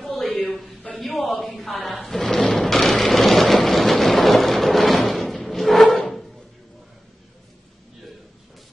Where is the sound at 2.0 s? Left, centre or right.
Centre.